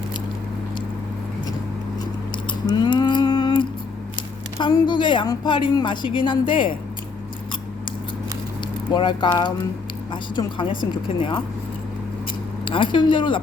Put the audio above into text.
한국의 양파링 맛이긴 한데 뭐랄까 맛이 좀 강했으면 좋겠네요. 아쉬운 대로.